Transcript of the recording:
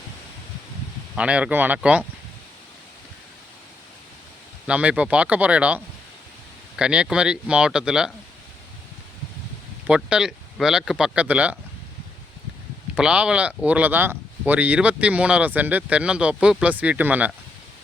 அனைவருக்கும் வணக்கம். நம்ம இப்போ பார்க்க போகிற இடம் கன்னியாகுமரி மாவட்டத்தில் பொட்டல் விளக்கு பக்கத்தில் பிலாவள ஊரில் தான் ஒரு 23.5 சென்ட் தென்னந்தோப்பு ப்ளஸ் வீட்டு மனை.